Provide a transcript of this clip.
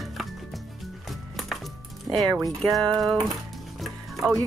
There we go. Oh, you